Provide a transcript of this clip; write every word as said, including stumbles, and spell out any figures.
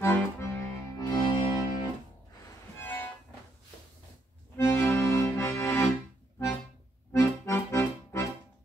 (no speech)